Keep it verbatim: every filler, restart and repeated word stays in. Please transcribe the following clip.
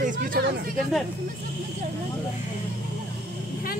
Speech होगा ना।